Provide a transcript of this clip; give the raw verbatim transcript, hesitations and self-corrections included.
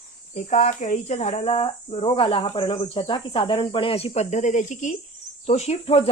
एका केळीच्या झाडाला रोग आला हा पर्णगुच्छाचा की साधारणपणे अशी पद्धत आहे त्याची की तो शिफ्ट होत.